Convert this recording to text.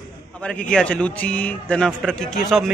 খাবারে কি কি আছে? লুচি, দেন আফটার কি কি সব।